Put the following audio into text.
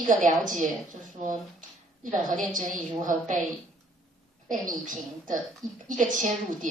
一个了解，就是说日本核电争议如何被弭平的一个切入点。